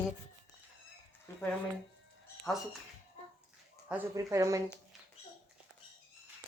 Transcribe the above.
Free fire રમવાની? હાસુ હાસુ, ફ્રી ફાયર રમવાની.